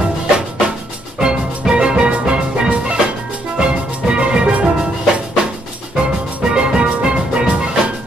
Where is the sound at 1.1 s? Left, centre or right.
Centre.